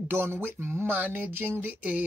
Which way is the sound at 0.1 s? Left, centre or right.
Right.